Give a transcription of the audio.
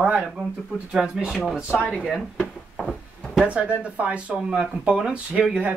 Alright, I'm going to put the transmission on the side again. Let's identify some components. Here you have